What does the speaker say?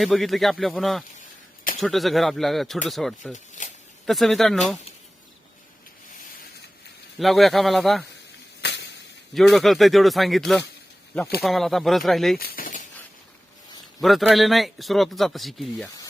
हे बघितलं की आपल्या पुन्हा छोटंसं घर आपल्या छोटंसं वाटतं. तसं मित्रांनो, लागूया कामाला आता. जेवढं कळतंय तेवढं सांगितलं. लागतो कामाला आता. बरंच राहिले, बरंच राहिले नाही, सुरुवातच आता शिकली या.